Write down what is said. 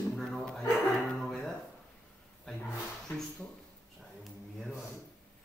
Hay una novedad, hay un susto, o sea, hay un miedo ahí.